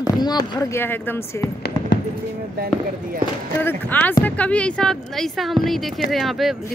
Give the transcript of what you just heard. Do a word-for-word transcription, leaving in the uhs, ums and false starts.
धुआं भर गया है एकदम से। दिल्ली में बैन कर दिया। तो आज तक कभी ऐसा ऐसा हम नहीं देखे थे यहाँ पे।